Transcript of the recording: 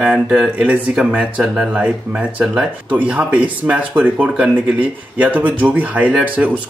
And LSG का match चल रहा है, लाइव मैच चल रहा है। तो यहाँ पे इस मैच को रिकॉर्ड करने के लिए या तो फिर जो भी हाईलाइट्स है उसको।